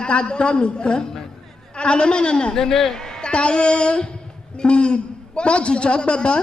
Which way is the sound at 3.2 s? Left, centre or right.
Left.